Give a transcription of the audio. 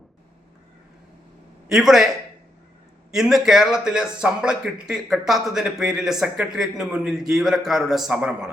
ഇവിടെ ഇന്ന് കേരളത്തിലെ ശമ്പളം കിട്ടാത്തതിന്റെ പേരിൽ സെക്രട്ടേറിയറ്റിന് മുന്നിൽ ജീവനക്കാരുടെ സമരമാണ്.